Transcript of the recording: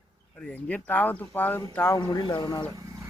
அது எங்கேயோ தாவத்து பார்க்குது, தாவ முடியல. அதனால்.